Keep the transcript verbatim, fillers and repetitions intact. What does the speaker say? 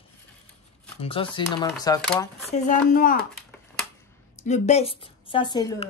Donc ça, c'est normal. C'est à quoi? Sésame noir. Le best. Ça, c'est le.